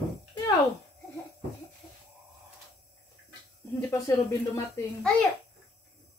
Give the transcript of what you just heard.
Yaw! Hindi pa si Robin dumating. Ayo.